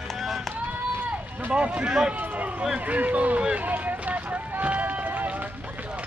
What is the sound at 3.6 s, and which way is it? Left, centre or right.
Run, right.